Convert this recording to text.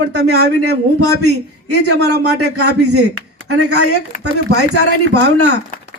પણ તમે આવીને હૂંફ આપી એ જ અમારા માટે કાફી છે. અને આ એક તમે ભાઈચારાની ભાવના.